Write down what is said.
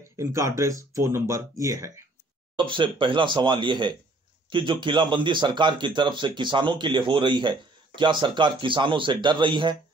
इनका address, phone number ये है। सबसे पहला सवाल यह है कि जो किलाबंदी सरकार की तरफ से किसानों के लिए हो रही है, क्या सरकार किसानों से डर रही है?